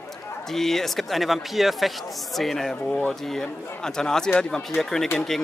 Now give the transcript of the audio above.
Es gibt eine Vampir-Fechtszene, wo die Anthanasia, die Vampirkönigin, gegen